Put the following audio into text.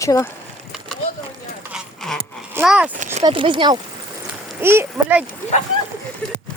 Нас, що я тебе зняв. І, блядь.